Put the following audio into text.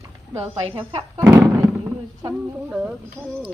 Được, tùy theo khách, có thì xanh cũng được.